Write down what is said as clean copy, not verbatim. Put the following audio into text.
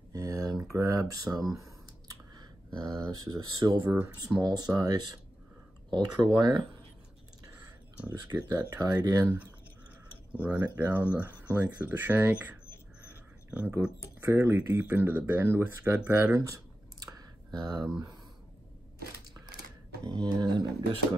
And grab some, this is a silver small size UltraWire. I'll just get that tied in, run it down the length of the shank. I'm gonna go fairly deep into the bend with scud patterns. And I'm just going